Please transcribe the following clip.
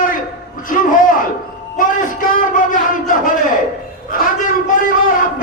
সুফল পরিষ্কারভাবে আনতে হলে খাদিম পরিবার।